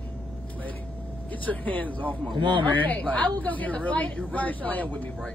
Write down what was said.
Lady, get your hands off my Come on, man. Okay, like, I will go get the flight you're really playing with me right